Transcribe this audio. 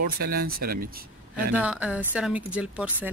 Porselen seramik. هذا سيراميك ديال البورسلان.